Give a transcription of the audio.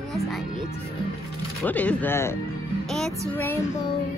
That's on YouTube. What is that? It's rainbow.